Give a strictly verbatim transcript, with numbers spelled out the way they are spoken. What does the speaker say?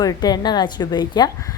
പോയിട്ട് എണ്ണ കാച്ചി ഉപയോഗിക്കുക.